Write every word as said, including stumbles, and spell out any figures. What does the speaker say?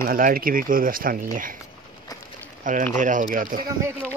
Light की भी कोई व्यवस्था नहीं है, अगर अंधेरा हो गया तो।